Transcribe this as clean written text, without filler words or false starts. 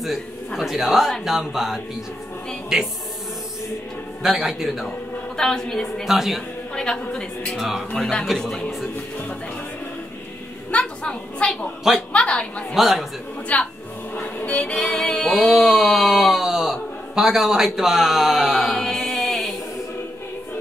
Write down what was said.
こちらはナンバー T シャツです。誰が入ってるんだろう。お楽しみですね。楽しみ。これが服ですね。ああ、これが服でございます。ございます。なんと最後、はい、まだありますよ。まだあります。こちらででーん。おー、パーカーも入ってます。